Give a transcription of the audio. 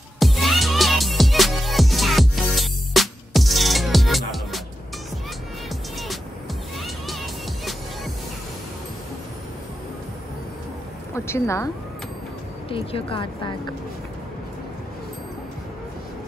వచ్చిందా? Take your card back.